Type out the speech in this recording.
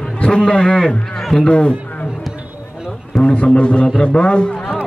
ସୁନ୍ଦର head, କିନ୍ତୁ ପୁଣି ସମ୍ବଲପୁର ହାତରେ ବଲ୍।